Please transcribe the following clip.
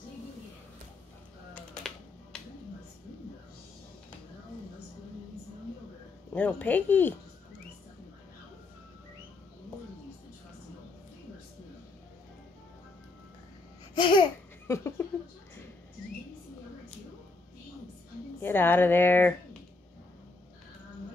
Little piggy. Get out of there.